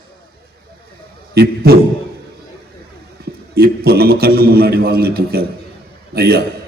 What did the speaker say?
இப்போ நம்ம கண்ணு முன்னாடி வாழ்ந்துட்டு இருக்கார் ஐயா.